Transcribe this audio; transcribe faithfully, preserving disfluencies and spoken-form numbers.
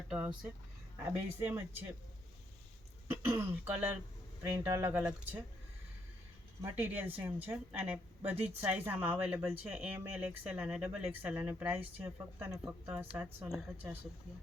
આવશે. આ બે સેમ જ છે, કલર પ્રિન્ટ અલગ અલગ છે, મટીરિયલ સેમ છે અને બધી જ સાઇઝ આમાં અવેલેબલ છે, એમ, એલ, એક્સેલ અને ડબલ એક્સેલ. અને પ્રાઇસ છે ફક્ત ને ફક્ત સાતસો ને પચાસ રૂપિયા.